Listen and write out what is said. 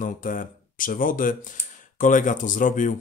te przewody. Kolega to zrobił.